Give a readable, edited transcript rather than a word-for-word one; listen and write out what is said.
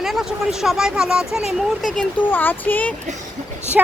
আশা করি সবাই ভালো আছেন। এই মুহূর্তে কিন্তু আছি।